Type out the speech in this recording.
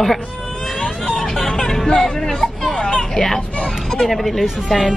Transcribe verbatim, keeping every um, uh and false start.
No, we're gonna go to Sephora. Yeah. Doing everything Lucy's saying.